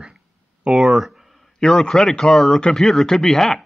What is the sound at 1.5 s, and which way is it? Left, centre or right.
Speech, centre.